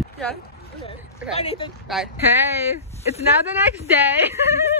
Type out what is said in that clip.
Yeah. Okay. Okay. Bye, Nathan. Bye. Hey, it's now the next day.